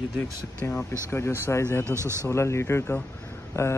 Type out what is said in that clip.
ये देख सकते हैं आप, इसका जो साइज़ है 216 लीटर का।